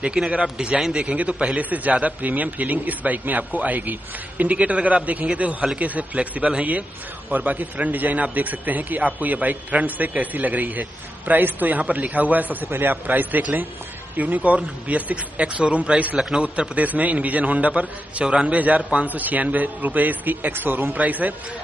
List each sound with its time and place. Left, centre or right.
0.0 s a man's voice: right
0.6 s a man's voice: centre
1.0 s a man's voice: right
4.6 s a man's voice: right
12.6 s speech: right
12.9 s a man's voice: right
19.0 s a man's voice: right
20.9 s a man's voice: right